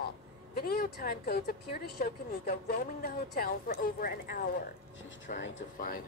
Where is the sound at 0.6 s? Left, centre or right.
Left.